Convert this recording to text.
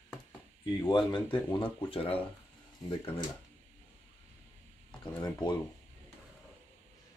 Igualmente una cucharada de canela, canela en polvo.